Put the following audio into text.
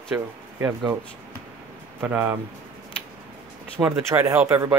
Too, if you have goats. But just wanted to try to help everybody.